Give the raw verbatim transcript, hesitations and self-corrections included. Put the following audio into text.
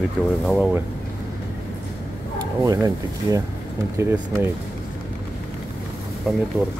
Вылетело из головы. Ой, глянь, какие интересные помидорки.